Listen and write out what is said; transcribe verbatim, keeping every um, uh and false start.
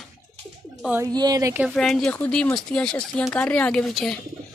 और ये देखें फ्रेंड्स, ये खुद ही मस्तियाँ शस्तियाँ कर रहे हैं आगे पीछे।